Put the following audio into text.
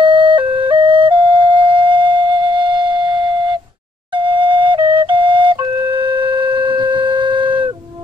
(no speech)